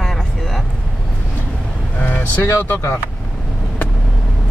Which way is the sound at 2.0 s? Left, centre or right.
Left.